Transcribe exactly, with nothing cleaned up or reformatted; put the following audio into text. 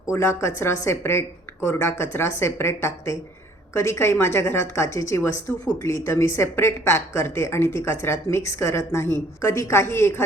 ओला कचरा सेपरेट, कोरडा कचरा सेपरेट टाकते. कधी काही माझ्या घरात काचेची वस्तू फुटली तर मी सेपरेट पॅक करते आणि ती कचऱ्यात मिक्स करत नाही. कधी काही एखाद.